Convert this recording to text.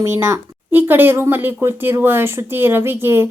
ಮೀನಾ. ಈ ಕಡೆ ರೂಮಲ್ಲಿ ಕುಳಿತಿರುವ ಶ್ರುತಿ ರವಿಗೆ.